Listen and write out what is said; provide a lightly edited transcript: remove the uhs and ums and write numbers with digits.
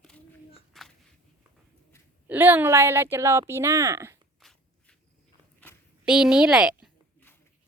เรื่องอะไรเราจะรอปีหน้า ปีนี้แหละ